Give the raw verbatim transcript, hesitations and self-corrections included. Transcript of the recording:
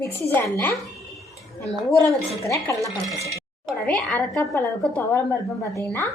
Mixie ஜாரில் நம்ம ஊற வச்சுருக்கிற கடலைப்பருப்பு சேர்க்கணும். கூடவே அரை கப் அளவுக்கு துவரம் பருப்பும் பார்த்தீங்கன்னா.